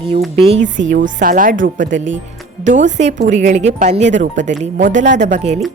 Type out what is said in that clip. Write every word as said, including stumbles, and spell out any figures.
ಬೇಯಿಸಿಯೂ, salad ರೂಪದಲ್ಲಿ, ದೋಸೆ ಪೂರಿಗಳಿಗೆ ಪಲ್ಯದ ರೂಪದಲ್ಲಿ ಮೊದಲಾದ ಬಗೆಯಲ್ಲಿ.